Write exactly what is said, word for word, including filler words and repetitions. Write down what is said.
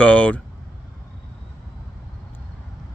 Code.